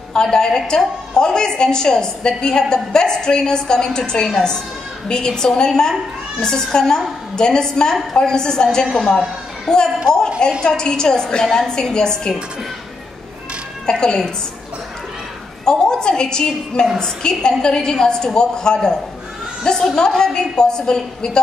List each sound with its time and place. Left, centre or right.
0.1 s a woman's voice: centre
13.8 s a woman's voice: centre
15.6 s a woman's voice: centre